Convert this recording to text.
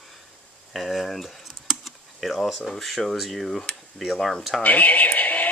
And it also shows you the alarm time.